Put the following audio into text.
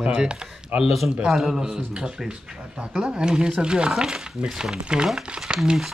म्हणजे आलं लसूण पेस्ट. आलं लसूणचा पेस्ट टाकला आणि हे सगळं असं मिक्स करून थोडं मिक्स.